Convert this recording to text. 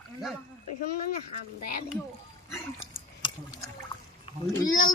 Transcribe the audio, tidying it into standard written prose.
ওই।